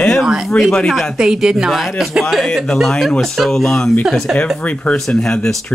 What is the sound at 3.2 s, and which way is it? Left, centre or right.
Speech, centre.